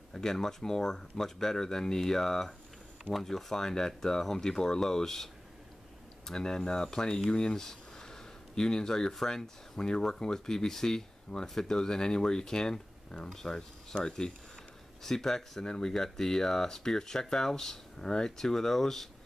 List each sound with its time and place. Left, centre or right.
0.1 s speech: centre
15.0 s speech: centre